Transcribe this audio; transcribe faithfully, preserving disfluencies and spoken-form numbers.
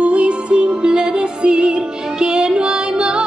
Muy simple decir que no hay más.